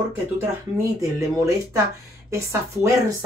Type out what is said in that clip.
Que tú transmites, le molesta esa fuerza.